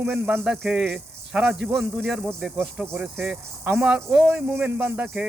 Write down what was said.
মুমেন বান্দাকে সারা জীবন দুনিয়ার মধ্যে কষ্ট করেছে, আমার ওই মুমেন বান্দাকে।